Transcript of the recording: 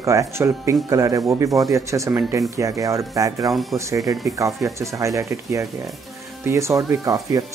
का actual pink colour है वो भी बहुत ही अच्छे से मेंटेन किया गया है और बैकग्राउंड को शेडेड भी काफ़ी अच्छे से हाईलाइटेड किया गया है। तो ये शॉट भी काफ़ी अच्छा।